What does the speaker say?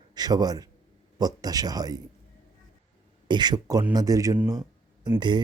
সবার প্রত্যাশা হয়। এইসব কন্যাদের জন্য দেশ।